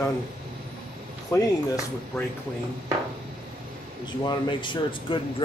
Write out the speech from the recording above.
On cleaning this with Brakleen is you want to make sure it's good and dry.